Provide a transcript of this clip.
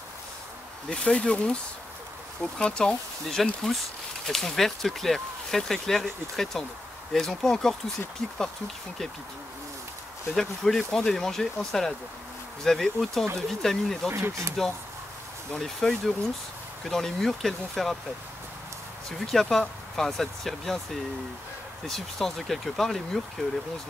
Les feuilles de ronces, au printemps, les jeunes pousses, elles sont vertes claires, très très claires et très tendres. Et elles n'ont pas encore tous ces pics partout qui font qu'elles piquent. C'est-à-dire que vous pouvez les prendre et les manger en salade. Vous avez autant de vitamines et d'antioxydants dans les feuilles de ronces que dans les mûres qu'elles vont faire après. Parce que vu qu'il n'y a pas, enfin ça tire bien ces substances de quelque part, les mûres que les ronces.